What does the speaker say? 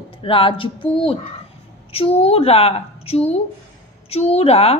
राजपूत। चूरा, चूरा।